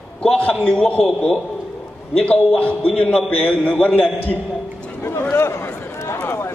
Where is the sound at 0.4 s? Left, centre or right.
Left.